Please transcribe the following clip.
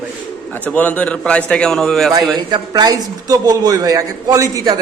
আচ্ছা বলেন তো এটার প্রাইসটা কেমন হবে ভাই আজকে? ভাই এটা প্রাইস তো বলবোই ভাই, আগে কোয়ালিটিটা।